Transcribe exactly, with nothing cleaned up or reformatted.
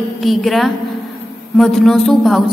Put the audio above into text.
કિગ્રા મધનો શું ભાવ?